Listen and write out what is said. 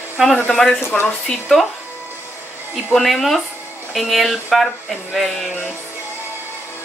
Vamos a tomar ese colorcito y ponemos en el.